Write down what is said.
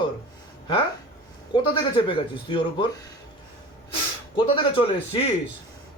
হ্যাঁ, কোথা থেকে চেপে গেছিস তুই ওর উপর? কোথা থেকে চলে এসছিস?